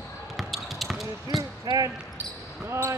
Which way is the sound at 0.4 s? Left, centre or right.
Centre.